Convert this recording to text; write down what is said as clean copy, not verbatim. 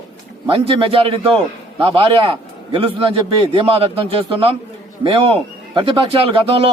మంచి మెజారిటీతో నా భార్య గెలుస్తుందని చెప్పి ధీమా వ్యక్తం చేస్తున్నాం. మేము ప్రతిపక్షాలు గతంలో.